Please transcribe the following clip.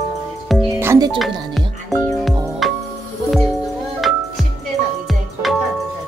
알려줄게. 반대쪽은 안 해요? 아니요. 두 번째 운동은 침대나 의자에 걸터 앉아서.